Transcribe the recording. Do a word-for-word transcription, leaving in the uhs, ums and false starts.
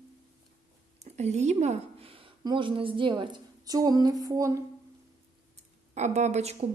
Либо можно сделать темный фон, а бабочку.